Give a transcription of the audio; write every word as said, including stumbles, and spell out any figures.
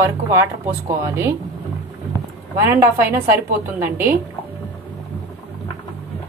వరకు వాటర్ పోసుకోవాలి. One and half అయినా సరిపోతుందండి.